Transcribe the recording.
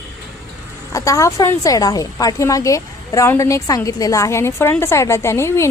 आता हा front side आहे, पाठीमागे राऊंड नेक सांगितलेला आहे आणि फ्रंट साईडला त्यांनी व्ही.